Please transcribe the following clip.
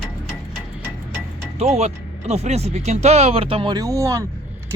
То от, ну, в принципі, Кентавр, там Оріон.